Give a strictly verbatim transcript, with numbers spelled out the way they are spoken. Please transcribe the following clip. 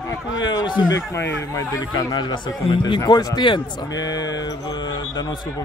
Acum e un subiect mai, mai delicat, n-aș vrea să comentez neapărat. Inconștiența. Mie, Dănuț Lupu.